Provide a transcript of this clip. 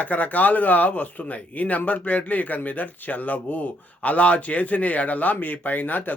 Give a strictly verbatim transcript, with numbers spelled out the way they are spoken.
రకరకాలుగా వస్తున్నాయి. ఈ నెంబర్ ప్లేట్లు ఇక మీద చెల్లవు. అలా చేసిన ఎడల మీ పైన.